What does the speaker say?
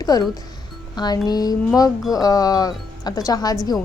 करू आणि मग आता चहाच घेऊ.